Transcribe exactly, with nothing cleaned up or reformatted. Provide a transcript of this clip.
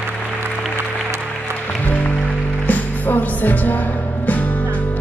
Forse già.